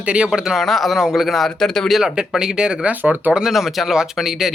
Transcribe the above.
தெரியப்படுத்தினாங்கன்னா அதை நான் உங்களுக்கு நான் அடுத்தடுத்த வீடியோவில் அப்டேட் பண்ணிக்கிட்டே இருக்கிறேன். ஸோ தொடர்ந்து நம்ம சேனலை வாட்ச் பண்ணிக்கிட்டே.